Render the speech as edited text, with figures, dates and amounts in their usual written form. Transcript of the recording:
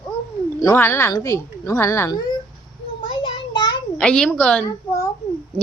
หนูหันหลังสิ หนูหันหลัง หนูไม่ดันดัน อ่ะยิ้มก่อน ผม